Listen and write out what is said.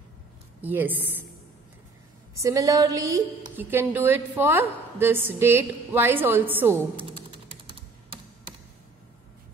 Yes. Similarly, you can do it for this date wise also.